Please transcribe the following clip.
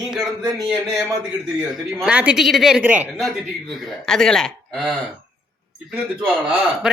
நீ கடந்ததே நீ என்ன ஏமாத்திக்கிட்டு தெரியுற தெரியுமா? நான் திட்டிக்கிட்டு தான் இருக்கிறேன். என்ன திட்டிக்கிட்டு இருக்கிற? அதுகளை. இப்படிதான் திட்டுவாங்களா?